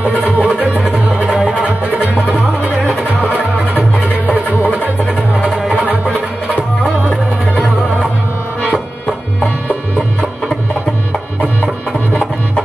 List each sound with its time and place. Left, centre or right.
0.4 s music: right
3.0 s music: right
5.7 s music: right